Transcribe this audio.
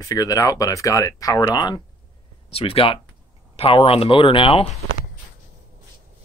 Figure that out, but I've got it powered on. So we've got power on the motor now.